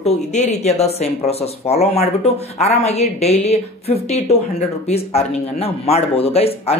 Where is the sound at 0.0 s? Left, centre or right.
Left.